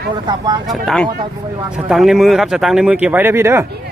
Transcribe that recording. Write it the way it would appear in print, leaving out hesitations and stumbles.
โทรศัพท์วางครับ สตังค์ สตังค์ในมือครับสตังค์ในมือเก็บไว้เด้อพี่เด้อ